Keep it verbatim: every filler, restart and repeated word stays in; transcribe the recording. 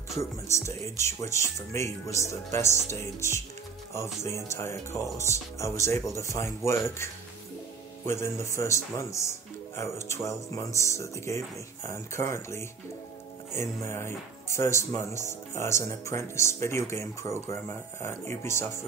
Recruitment stage, which for me was the best stage of the entire course, I was able to find work within the first month out of twelve months that they gave me. And currently, in my first month as an apprentice video game programmer at Ubisoft.